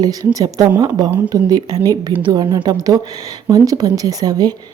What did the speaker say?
చెప్తామా బాగుంటుంది అని బిందు అనటంతో మంచి పని చేశావే.